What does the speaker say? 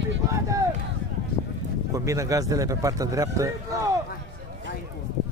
Combină gazdele pe partea dreaptă.